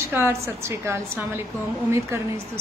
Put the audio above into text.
नमस्कार, सत श्री अकाल, अस्सलाम वालेकुम। उम्मीद करनी।